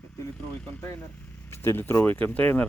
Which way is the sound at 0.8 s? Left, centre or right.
Left.